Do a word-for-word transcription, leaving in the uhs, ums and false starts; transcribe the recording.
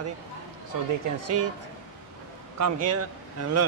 So they can see it, come here and learn.